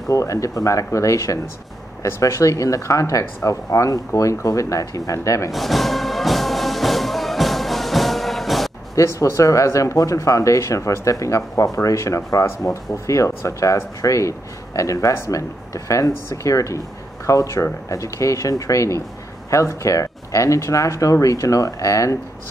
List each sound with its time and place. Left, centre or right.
0.1 s speech: left
5.5 s music: centre
8.9 s speech: left